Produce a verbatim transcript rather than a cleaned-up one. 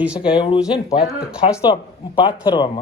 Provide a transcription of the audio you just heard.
શકાય એવડું છે ને, પાથ- ખાસ તો આ પાથરવામાં.